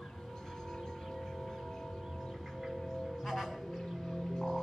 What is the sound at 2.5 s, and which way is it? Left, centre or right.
Music, centre.